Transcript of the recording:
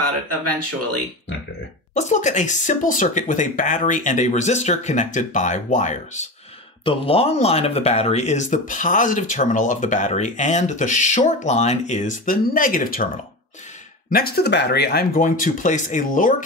About it eventually. Okay. Let's look at a simple circuit with a battery and a resistor connected by wires. The long line of the battery is the positive terminal of the battery, and the short line is the negative terminal. Next to the battery, I'm going to place a lowercase